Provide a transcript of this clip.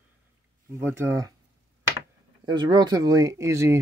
But it was a relatively easy